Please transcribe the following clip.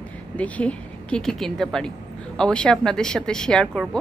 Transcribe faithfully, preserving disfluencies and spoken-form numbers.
দেখি কি কি কিনতে পারি, অবশ্যই আপনাদের সাথে শেয়ার করব।